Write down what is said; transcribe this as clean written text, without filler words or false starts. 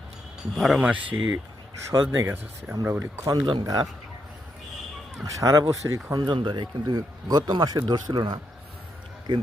12 মাসি সজনে গাছ আছে, আমরা বলি খঞ্জন গাছ। সারা বছরই খঞ্জন ধরে, কিন্তু গত মাসে ধরছিল না, কিন্তু।